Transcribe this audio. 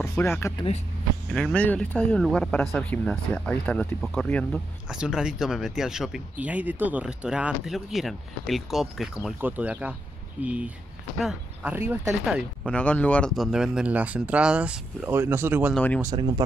Por fuera acá tenés en el medio del estadio un lugar para hacer gimnasia. Ahí están los tipos corriendo. Hace un ratito me metí al shopping y hay de todo, restaurantes, lo que quieran. El Coop, que es como el coto de acá. Y nada, arriba está el estadio. Bueno, acá un lugar donde venden las entradas. Nosotros igual no venimos a ningún partido.